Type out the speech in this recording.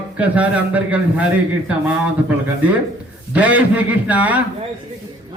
ఒక్కసారి అందరు కలిసి హరే కృష్ణ మహామంత్రం పలకండి. జై శ్రీకృష్ణ.